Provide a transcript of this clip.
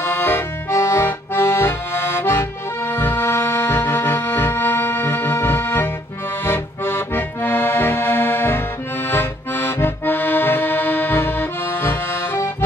(no speech)